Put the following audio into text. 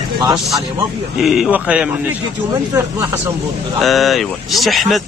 Iwa, qa ya menni. Aywa. Ssi Ḥmed.